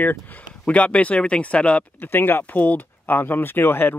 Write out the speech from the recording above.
Here, we got basically everything set up. The thing got pulled, so I'm just gonna go ahead.